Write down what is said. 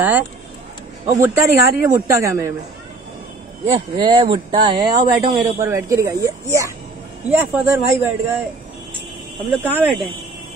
है और भुट्टा दिखा रही है, भुट्टा कैमरे में। ये भुट्टा है। आओ बैठो मेरे ऊपर, बैठ के दिखाइए। ये फदर भाई बैठ गए। हम लोग कहाँ बैठे हैं?